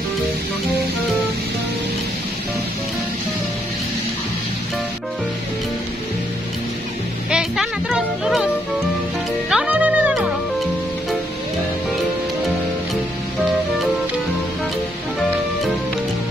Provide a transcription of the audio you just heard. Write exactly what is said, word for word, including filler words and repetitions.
Eh, sana terus, lurus. No, no, no, no, no, no.